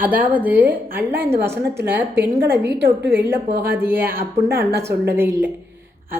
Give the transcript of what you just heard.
அதாவது அல்லாஹ் இந்த வசனத்தில் பெண்களை வீட்டை விட்டு வெளியில் போகாதீங்க அப்படின்னு அல்லாஹ் சொல்லவே இல்லை.